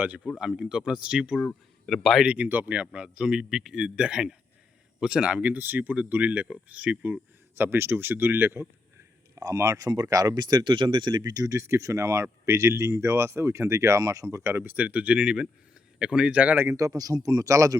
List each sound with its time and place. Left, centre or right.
0.3 s speech: centre
1.9 s speech: centre
2.2 s speech: right
9.4 s speech: right
11.5 s speech: right
14.5 s speech: right
16.7 s speech: right